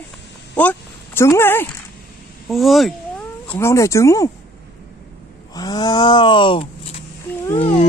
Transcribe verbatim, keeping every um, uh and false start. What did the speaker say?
Ôi, trứng này. Ôi, khủng long đẻ trứng. Wow.